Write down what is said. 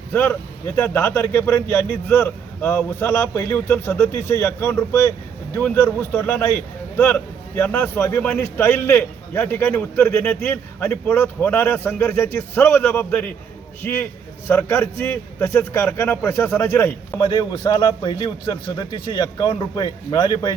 जर येत्या 10 तारखेपर्यंत यांनी जर ऊसाला पहिली उचल 3751 रुपये देऊन जर ऊस तोडला नाही तर त्यांना स्वाभिमानी स्टाईलने या ठिकाणी उत्तर देण्यात येईल आणि परत होणाऱ्या संघर्षाची सर्व जबाबदारी ही सरकारची तसेच कारखाना प्रशासनाची राहील. मध्ये ऊसाला पहिली उचल 3751 रुपये मिळाली पाहिजे.